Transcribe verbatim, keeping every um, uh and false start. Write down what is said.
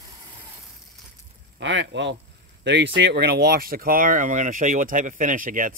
All right, well, there you see it. We're gonna wash the car and we're gonna show you what type of finish it gets.